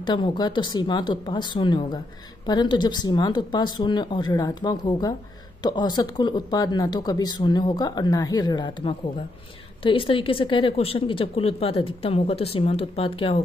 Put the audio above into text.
होगा तो सीमांत उत्पाद शून्य होगा, परंतु जब सीमांत उत्पाद शून्य और ऋणात्मक होगा तो औसत कुल उत्पाद न तो कभी शून्य होगा और ना ही ऋणात्मक होगा। तो इस तरीके से कह रहे क्वेश्चन कि जब कुल उत्पाद अधिकतम होगा तो सीमांत उत्पाद क्या होगा।